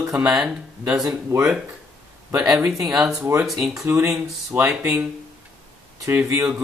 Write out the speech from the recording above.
Command doesn't work, but everything else works, including swiping to reveal.